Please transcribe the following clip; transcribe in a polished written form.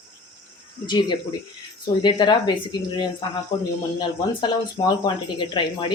ಜೀರಿಗೆ ಪುಡಿ. ಸೊ ಇದೇ ಥರ ಬೇಸಿಕ್ ಇಂಗ್ರೀಡಿಯೆಂಟ್ಸ್ನ ಹಾಕೊಂಡು ನೀವು ಮನೇಲಿ ಒಂದು ಸಲ ಒಂದು ಸ್ಮಾಲ್ ಕ್ವಾಂಟಿಟಿಗೆ ಟ್ರೈ ಮಾಡಿ.